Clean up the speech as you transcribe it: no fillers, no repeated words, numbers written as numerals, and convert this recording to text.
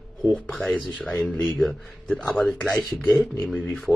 Hochpreisig reinlege, das aber das gleiche Geld nehme wie vorher.